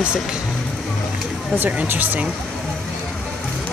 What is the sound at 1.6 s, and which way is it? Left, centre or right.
Speech, right.